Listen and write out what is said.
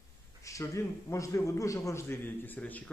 Що він, можливо, дуже важливі якісь речі.